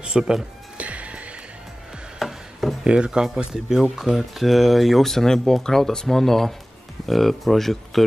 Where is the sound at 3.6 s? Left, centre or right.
Centre.